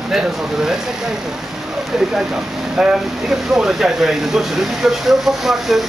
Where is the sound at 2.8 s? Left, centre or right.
Centre.